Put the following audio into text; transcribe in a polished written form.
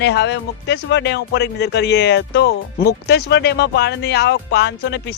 અને હવે મુક્તેશ્વર ડેમ ઉપર એક નજર કરીએ તો મુક્તેશ્વર ડેમમાં પાણીની આવક 500.